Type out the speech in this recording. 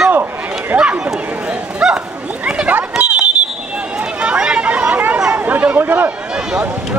കേറ്, കേറ്, കേറ്.